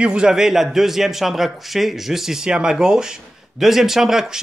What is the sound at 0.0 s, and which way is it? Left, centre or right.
A man's voice, centre.